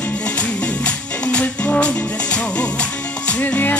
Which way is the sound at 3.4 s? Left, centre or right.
Left.